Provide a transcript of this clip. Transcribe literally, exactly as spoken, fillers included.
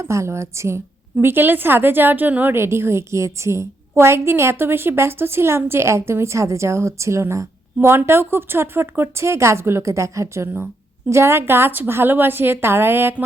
ভালো আছি। বিকেলে ছাদে যাওয়ার জন্য রেডি হয়ে গিয়েছি। কয়েকদিন এত বেশি ব্যস্ত ছিলাম যে একদমই ছাদে যাওয়া হচ্ছিল না। মনটাও খুব ছটফট করছে গাছগুলোকে দেখার জন্য। যারা গাছ ভালোবাসে তারাই একমাত্র।